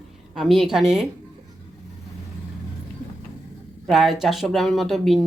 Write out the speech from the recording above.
আমি এখানে প্রায় 400 গ্রামের মতো বিন।